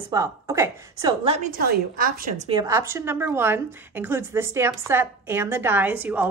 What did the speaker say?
Well. Okay, so let me tell you options. We have option number 1 includes the stamp set and the dies. You